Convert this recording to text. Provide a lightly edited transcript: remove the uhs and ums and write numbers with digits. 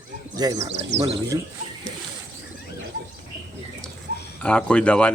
જય માતાજી. બોલો બીજું. આ કોઈ દવા.